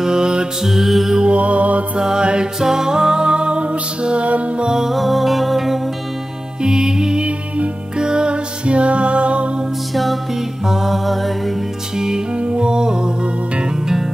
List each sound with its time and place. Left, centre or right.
0.0 s music: right
0.7 s music: centre
1.3 s mantra: right
2.0 s music: right
2.6 s music: centre; by 4.3 s right
4.9 s music: centre
6.6 s music: right
7.2 s music: right
8.0 s music: right
10.7 s music: centre
12.4 s music: right